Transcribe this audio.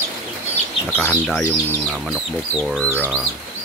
Nakahanda yung manok mo for